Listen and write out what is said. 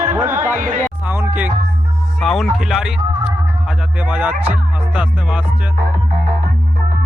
Sound খিলাড়ি হাজার দিয়ে বাজাচ্ছে, আস্তে আস্তে বাজছে।